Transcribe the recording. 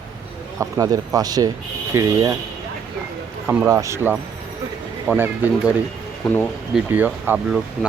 আপনাদের পাশে ফিরিয়ে আমরা আসলাম। অনেক দিন ধরে কোনো ভিডিও আপলোড না।